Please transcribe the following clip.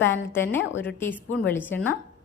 പാനിൽ തന്നെ 1 ടീസ്പൂൺ വെളിച്ചെണ്ണ.